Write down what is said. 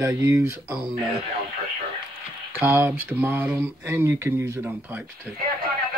I use on cobs to mod them, and you can use it on pipes too.